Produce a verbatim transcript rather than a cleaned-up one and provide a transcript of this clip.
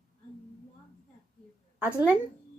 Adeline?